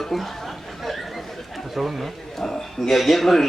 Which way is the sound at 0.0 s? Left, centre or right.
Centre.